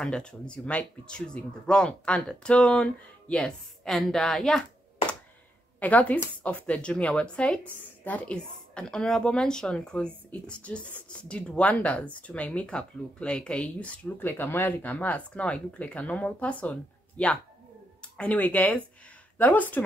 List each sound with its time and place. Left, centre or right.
0.0 s speech: centre
5.8 s speech: centre
14.3 s speech: left
18.0 s speech: centre